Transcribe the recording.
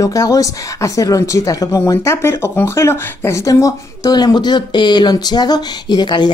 Lo que hago es hacer lonchitas, lo pongo en tupper o congelo y así tengo todo el embutido loncheado y de calidad.